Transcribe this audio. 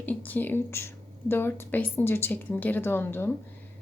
2, 3, 4, 5 zincir çektim, geri döndüm.